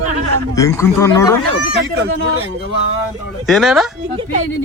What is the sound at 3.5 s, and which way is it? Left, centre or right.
Speech, centre.